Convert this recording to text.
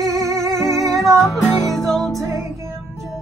Now please don't take him.